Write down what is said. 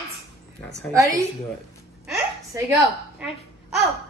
That's how you're supposed to do it. Huh? Say go. Oh.